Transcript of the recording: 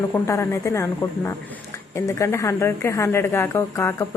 అనుకుంటారని అయితే నేను అనుకుంటున్నాను. ఎందుకంటే 100కి 100 కాకపోయినా.